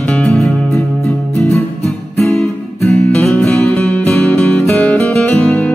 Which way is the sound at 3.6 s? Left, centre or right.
Left.